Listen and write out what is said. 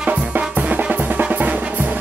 (no speech)